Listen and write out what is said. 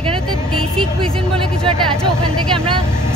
এখানে তো দেশি কুইজিন বলে কিছু একটা আছে, ওখান থেকে আমরা।